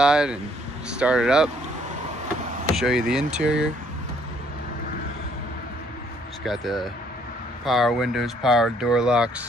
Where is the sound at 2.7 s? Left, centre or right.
Centre.